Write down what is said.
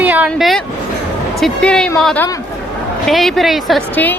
ஆண்டு சித்திரை மாதம் தேய்பிறை சஷ்டி.